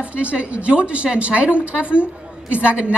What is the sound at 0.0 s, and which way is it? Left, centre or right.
A woman's voice, right.